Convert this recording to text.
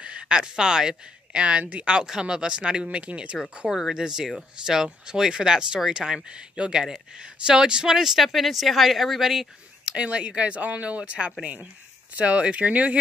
at 5, and the outcome of us not even making it through a quarter of the zoo. So wait for that story time. You'll get it. So I just wanted to step in and say hi to everybody and let you guys all know what's happening. So if you're new here,